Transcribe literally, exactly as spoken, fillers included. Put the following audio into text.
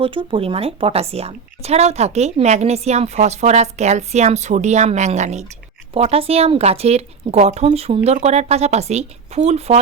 প্রচুর পরিমাণে পটাশিয়াম। এছাড়াও থাকে magnesium, phosphorus, calcium, sodium, manganese. Potassium গাছের গঠন সুন্দর করার পাশাপাশি ফুল ফল।